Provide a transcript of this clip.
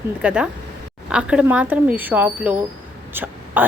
కదా, అక్కడ మాత్రం ఈ షాప్లో చాలా.